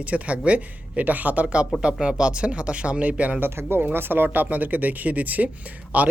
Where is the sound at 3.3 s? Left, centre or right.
Right.